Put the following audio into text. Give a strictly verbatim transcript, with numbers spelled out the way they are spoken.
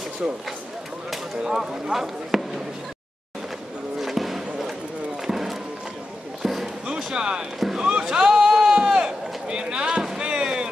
Слушай! Слушай! Смирно.